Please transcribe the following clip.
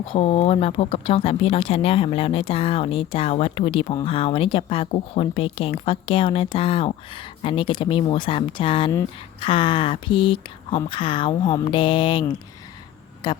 คน มาพบกับช่องสามพี่น้องแชนแนลแหมแล้วเน่อเจ้า นี่เจ้า วัตถุดิบของเฮา วันนี้จะปากู้คนไปแก๋งฟักแก้วเน่อเจ้า อันนี้ก็จะมีหมูสามชั้น ข่า พริก หอมขาว หอมแดง กับ